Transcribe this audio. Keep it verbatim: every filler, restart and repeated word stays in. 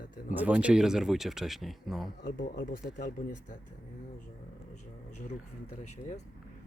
No, Dzwońcie i rezerwujcie wcześniej. No. Albo, albo stety, albo niestety, nie? Że, że, że ruch w interesie jest.